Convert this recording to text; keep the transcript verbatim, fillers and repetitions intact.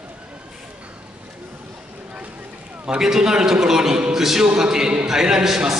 曲げとなるところに櫛をかけ平らにします。